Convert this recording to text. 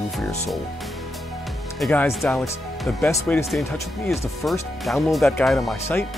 For your soul. Hey guys, it's Alex. The best way to stay in touch with me is to first download that guide on my site.